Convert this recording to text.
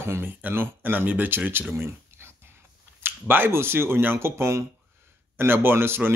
Home, ɛno na mebɛkyerɛkyerɛ mu yi. Bible se Onyankopɔn na ɛbɔɔ ne soro ne.